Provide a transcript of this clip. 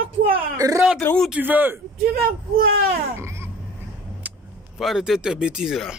Quoi? Rentre où tu veux. Tu veux quoi? Faut arrêter tes bêtises là.